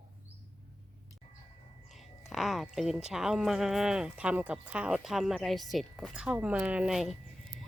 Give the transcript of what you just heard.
ค่ะตื่นเช้ามาทำกับข้าวทำอะไรเสร็จก็เข้ามาใน